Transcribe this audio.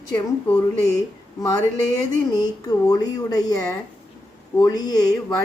செம்பொருளே மருளேது நீக்கு ஒளியுடைய ஒளியே.